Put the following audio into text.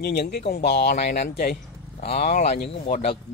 Như những cái con bò này nè anh chị, đó là những con bò đực.